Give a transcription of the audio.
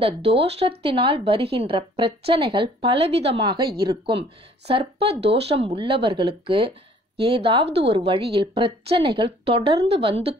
இந்த தோஷத்தினால் வருகின்ற பிரச்சனைகள் பலவிதமாக இருக்கும். சர்ப்ப தோஷம் உள்ளவர்களுக்கு ஏதாவது ஒரு வழியில் பிரச்சனைகள் தொடர்ந்து வந்து